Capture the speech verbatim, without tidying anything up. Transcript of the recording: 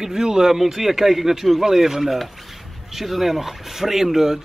Ik het wiel uh, monteer, kijk ik natuurlijk wel even, uh, zitten er nog vreemde